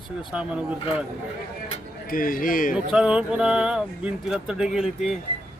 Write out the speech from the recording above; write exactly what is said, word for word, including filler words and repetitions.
सगळं सामान वगैरे जळाले. ते हे नुकसान होऊन पुन्हा भिंतीला तडे गेले ते.